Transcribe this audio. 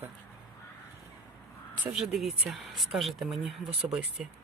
Це вже дивіться, скажете мені в особисті.